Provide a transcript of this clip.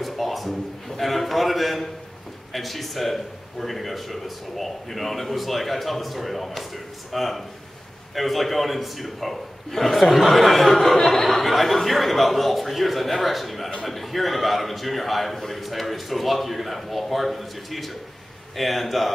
Was awesome. And I brought it in, and she said, we're gonna go show this to Walt, you know, and it was like, I tell the story to all my students. It was like going in to see the Pope. You know, so we went in, I'd been hearing about Walt for years. I never actually met him. I'd been hearing about him in junior high. Everybody would say, oh, you're so lucky you're gonna have Walt Bartman as your teacher. And